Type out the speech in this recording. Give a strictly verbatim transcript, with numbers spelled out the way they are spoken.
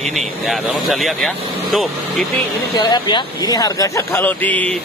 Ini ya, teman-teman bisa lihat ya. Tuh, ini ini C L F ya. Ini harganya kalau di